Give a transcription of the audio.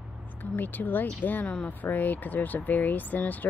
It's gonna be too late then, I'm afraid, because there's a very sinister